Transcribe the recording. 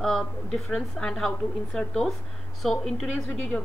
difference and how to insert those. So in today's video, you're